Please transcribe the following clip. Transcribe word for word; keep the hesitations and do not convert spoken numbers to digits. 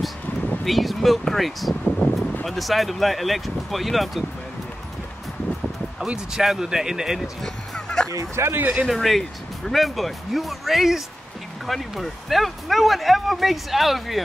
They use milk crates on the side of like electrical, but you know what I'm talking about. Yeah, yeah. I want you to channel that inner energy. Yeah, channel your inner rage. Remember, you were raised in Conniburrow. No, no one ever makes it out of here.